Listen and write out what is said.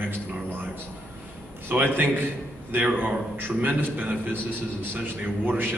Next in our lives. So I think there are tremendous benefits. This is essentially a watershed.